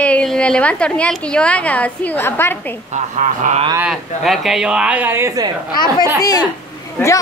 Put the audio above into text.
El levante horneal que yo haga, así, aparte. Ajá, es que yo haga, dice. Ah, pues sí. Yo.